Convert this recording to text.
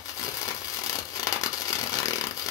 (no speech)